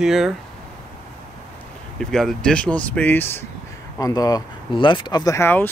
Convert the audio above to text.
Here, you've got additional space on the left of the house.